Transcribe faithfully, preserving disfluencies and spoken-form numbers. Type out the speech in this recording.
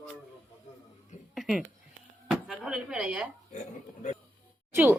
చూ.